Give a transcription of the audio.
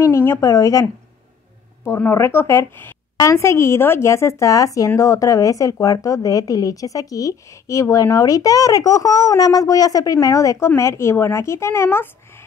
Mi niño, pero oigan, por no recoger tan seguido, ya se está haciendo otra vez el cuarto de tiliches aquí. Y bueno, ahorita recojo, nada más voy a hacer primero de comer. Y bueno, aquí tenemos.